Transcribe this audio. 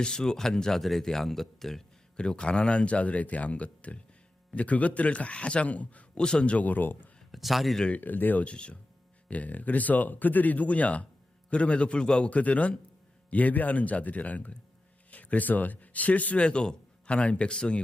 실수한 자들에 대한 것들, 그리고 가난한 자들에 대한 것들, 이제 그것들을 가장 우선적으로 자리를 내어주죠. 예, 그래서 그들이 누구냐? 그럼에도 불구하고 그들은 예배하는 자들이라는 거예요. 그래서 실수해도 하나님 백성이.